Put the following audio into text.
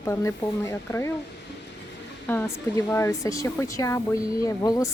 Певний повний акрил. Сподіваюся, що хоча б є волос.